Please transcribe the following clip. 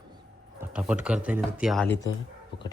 पटापट करते, नाही तर ती आली तर फुकट.